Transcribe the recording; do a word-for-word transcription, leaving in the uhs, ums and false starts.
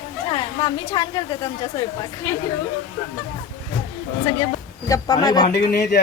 छान मामी छान करतात आमच्या स्वयंपाक. सगळे गप्पा मारत. भांडी नाही.